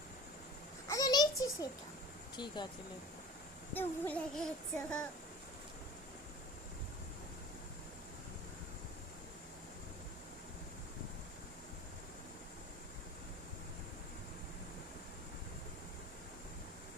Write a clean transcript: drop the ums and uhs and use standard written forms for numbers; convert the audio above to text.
আরে লিখছি সেটা। ঠিক আছে, লেখো। তুমি ভুলে গেছো।